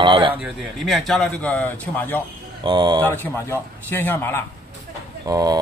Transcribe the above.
辣的。羊蹄对，里面加了这个青麻椒。哦。加了青麻椒，鲜香麻辣。哦。